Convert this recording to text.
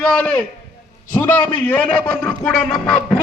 ಗಾಳಿ, ಸುನಾಮಿ ಏನೇ ಬಂದ್ರು ಕೂಡ ನಮ್ಮ.